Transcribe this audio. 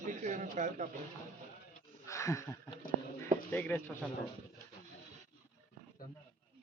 Take rest for some time.